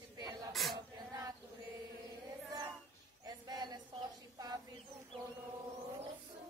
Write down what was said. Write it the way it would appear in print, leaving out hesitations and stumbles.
Pela própria natureza, és bela, és forte, pávido colosso.